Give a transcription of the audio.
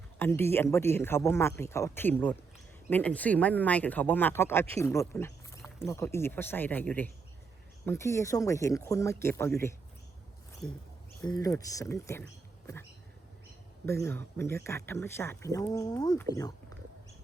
อันดีอันบ่ดีเห็นเขาบ่มักนี่เขาเอาถิ่มโลดแม่นอันซื้อมาใหม่ๆคันเขาบ่มักเขาก็เอาถิ่มโลดพุ้นนะ บ่เก้าอี้พอใส่ได้อยู่เด้ บางทียายส้มก็เห็นคนมาเก็บเอาอยู่เด้ เลิศสมันแตนพุ้นนะ เบิ่งเอาบรรยากาศธรรมชาติพี่น้อง พี่น้อง